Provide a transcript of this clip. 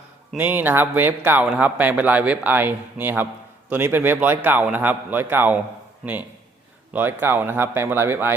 นี่นะครับเวฟเก่านะครับ แปลงเป็นลายเวฟไอนี่ครับ ตัวนี้เป็นเวฟ100เก่านะครับ100เก่านี่100เก่านะครับ แปลงเป็นลายเวฟไอ